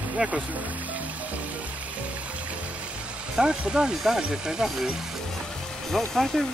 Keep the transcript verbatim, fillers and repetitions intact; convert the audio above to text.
Jakoś. Tak, podali, tak, jak najbardziej. No, w sensie.